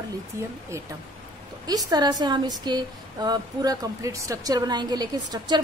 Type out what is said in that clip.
Lithium atom. तो इस तरह से हम इसके पूरा कंप्लीट स्ट्रक्चर बनाएंगे, लेकिन स्ट्रक्चर।